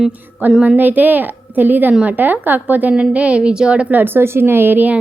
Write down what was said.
కొంతమంది అయితే తెలియదు అనమాట. కాకపోతే ఏంటంటే విజయవాడ ఫ్లడ్స్ వచ్చిన ఏరియా.